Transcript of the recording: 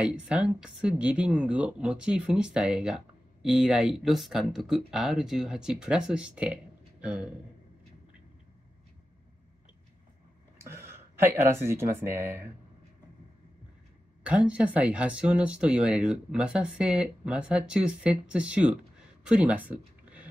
サンクスギビングをモチーフにした映画。イーライ・ロス監督 R18 プラス指定。うん。はい、あらすじいきますね。感謝祭発祥の地と言われるマサチューセッツ州プリマス。